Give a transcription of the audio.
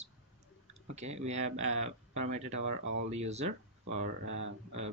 Okay, we have permitted our all user for.